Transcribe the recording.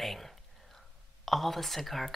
All the cigar